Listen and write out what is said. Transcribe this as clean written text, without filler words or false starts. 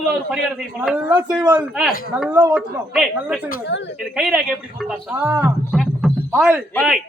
ஒரு பரிகாரம் செய்ய சொல்றேன். நல்லா செய்வாரு. நல்லா ஓட்டணும். டேய், நல்லா செய்வாரு. இது கைராகை எப்படி சொல்றாங்க? பாய். பாய்.